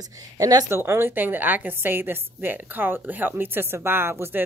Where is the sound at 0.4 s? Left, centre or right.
Right.